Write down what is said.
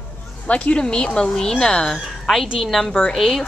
I'd like you to meet Melina, ID number A.